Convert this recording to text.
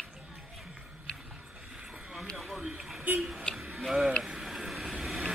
Yeah.